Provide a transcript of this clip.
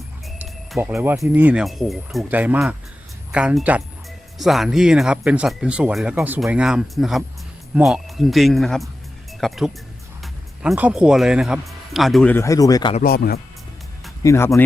บอกเลยว่าที่นี่เนี่ยโหถูกใจมาก การจัด สถานที่นะครับ เป็นสัตว์เป็นส่วนแล้วก็สวยงามนะครับ เหมาะจริง ๆนะครับ กับทุก ทั้งครอบครัวเลยนะครับดูเดี๋ยวให้ดูบรรยากาศรอบๆนะครับ นี่นะครับตอนนี้